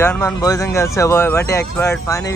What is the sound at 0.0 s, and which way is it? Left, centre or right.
Speech, centre.